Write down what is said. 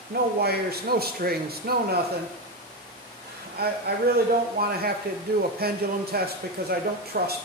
No wires, no strings, no nothing. I really don't want to have to do a pendulum test because I don't trust